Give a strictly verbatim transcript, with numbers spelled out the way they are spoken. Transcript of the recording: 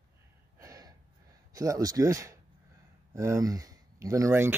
So that was good. Um, then the rain